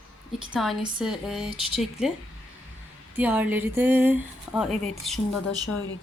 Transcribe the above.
İki tanesi çiçekli. Diğerleri de, evet, şunda da şöyle.